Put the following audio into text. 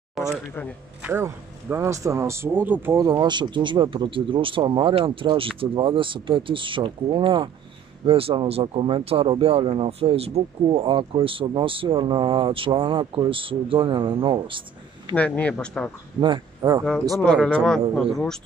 Vaše pitanje. Evo, danas ste na sudu povodom vaše tužbe protiv društva Marjan, tražite 25.000 kuna vezano za komentar objavljen na Facebooku, a koji se odnosio na članak koji su donijele Novosti. Ne, nije baš tako. Ne, evo, Vrlo relevantno društvo.